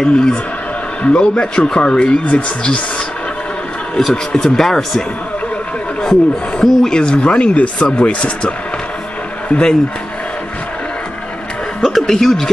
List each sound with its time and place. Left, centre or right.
0.0 s speech: centre
4.1 s speech: centre
6.6 s speech: centre
7.0 s speech: left
11.8 s speech: centre